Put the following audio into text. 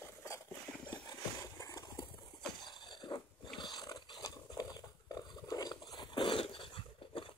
(no speech)